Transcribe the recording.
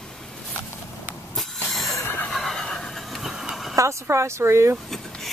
How surprised were you?